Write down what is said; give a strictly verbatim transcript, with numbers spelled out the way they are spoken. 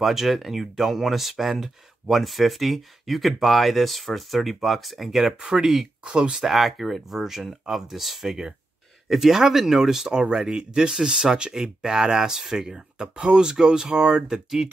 budget and you don't want to spend one fifty, you could buy this for thirty bucks and get a pretty close to accurate version of this figure. If you haven't noticed already, this is such a badass figure. The pose goes hard, the detail